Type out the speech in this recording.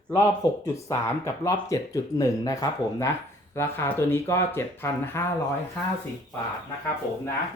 รอบ 6.3 กับรอบ 7.1 นะครับผมนะ ราคาตัวนี้ก็ 7,550 บาทนะครับผมนะ